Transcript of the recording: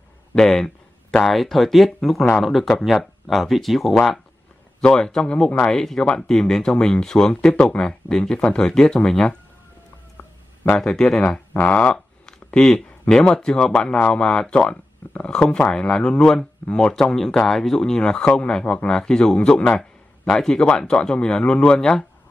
để cái thời tiết lúc nào nó được cập nhật ở vị trí của bạn. Rồi trong cái mục này ý, thì các bạn tìm đến cho mình xuống tiếp tục này, đến cái phần thời tiết cho mình nhá. Đây, thời tiết đây này. Đó. Thì nếu mà trường hợp bạn nào mà chọn không phải là luôn luôn một trong những cái, ví dụ như là không này hoặc là khi dùng ứng dụng này. Đấy, thì các bạn chọn cho mình là luôn luôn nhá.